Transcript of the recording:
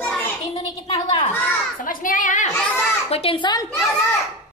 3 दूनी कितना हुआ? समझ में आया? कोई टेंशन?